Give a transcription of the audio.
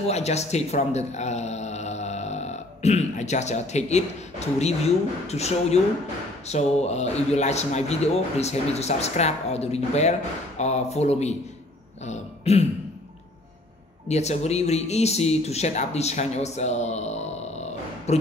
I just take from the I just take it to review to show you. So if you like my video, please help me to subscribe or the ring bell or follow me. It's very, very easy to set up this kind of.